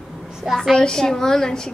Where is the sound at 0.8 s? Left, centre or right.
Centre.